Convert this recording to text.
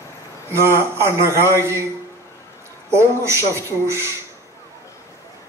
Να αναγάγει όλους αυτούς.